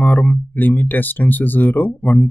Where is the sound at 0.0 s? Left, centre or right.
Left.